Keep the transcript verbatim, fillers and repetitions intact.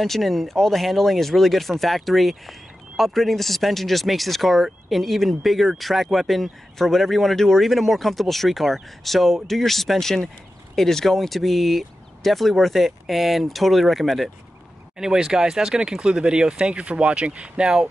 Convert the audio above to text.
And all the handling is really good from factory. Upgrading the suspension just makes this car an even bigger track weapon for whatever you want to do, or even a more comfortable street car. So do your suspension. It is going to be definitely worth it and totally recommend it. Anyways, guys, that's gonna conclude the video. Thank you for watching. Now,